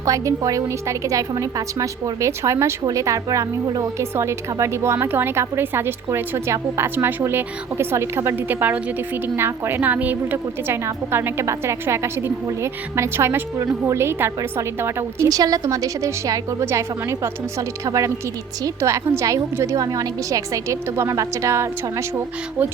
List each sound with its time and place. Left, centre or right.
0.0 s a woman's voice: right
15.3 s a woman's voice: right